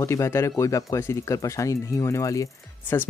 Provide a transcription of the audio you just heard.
ही बेहतर है, कोई भी आपको ऐसी दिक्कत परेशानी नहीं होने वाली है।